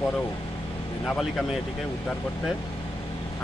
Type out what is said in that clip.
পরেও নাবালিকা মেয়েটিকে উদ্ধার করতে।